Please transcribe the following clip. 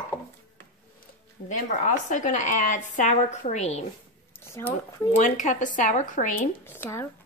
Then we're also going to add sour cream. Sour cream? 1 cup of sour cream. Sour.